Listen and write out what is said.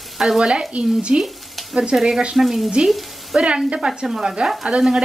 അതുപോലെ ഇഞ്ചി, ഒരു ചെറിയ കഷ്ണം ഇഞ്ചി, ഒരു 2 പച്ചമുളക്. അത് നിങ്ങളുടെ